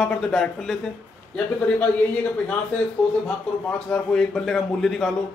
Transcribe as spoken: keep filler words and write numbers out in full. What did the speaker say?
करते डायरेक्ट कर लेते, या फिर तरीका यही है कि यहाँ से सौ से भाग करो पाँच हज़ार को, एक बल्ले का मूल्य निकालो।